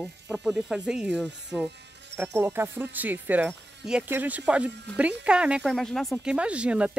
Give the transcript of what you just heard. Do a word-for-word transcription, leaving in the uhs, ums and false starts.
para poder fazer isso, para colocar frutífera. E aqui a gente pode brincar, né, com a imaginação, porque imagina,